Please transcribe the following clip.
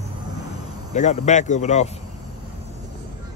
They got the back of it off.